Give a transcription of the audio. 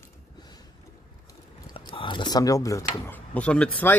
Ah, das haben die auch blöd gemacht. Muss man mit zwei